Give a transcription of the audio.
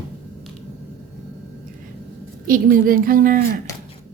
อีก1 เดือนข้างหน้า